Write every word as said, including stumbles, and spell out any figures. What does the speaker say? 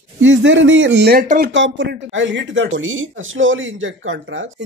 Is there any lateral component? I'll hit that only. Slowly inject contrast.